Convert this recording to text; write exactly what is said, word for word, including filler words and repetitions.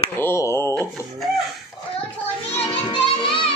ओ।